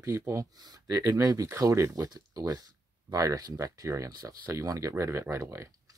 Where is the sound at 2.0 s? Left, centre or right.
Right.